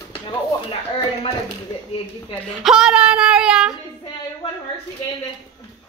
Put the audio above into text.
I go open the early Mother's Day gift then. Hold on, Aria. Everybody receipt in there.